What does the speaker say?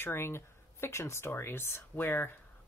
Featuring fiction stories where